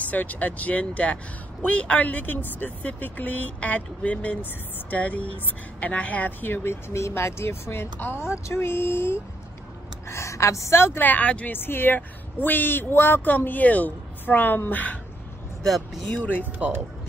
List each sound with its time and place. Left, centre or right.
0.0 s speech: left
10.0 s a woman's voice: left
11.0 s speech: left
11.5 s speech: left
15.6 s speech: centre
16.6 s speech: centre